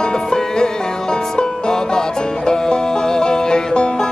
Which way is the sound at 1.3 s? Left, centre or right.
Left.